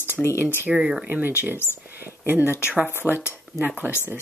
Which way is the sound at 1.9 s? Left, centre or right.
Right.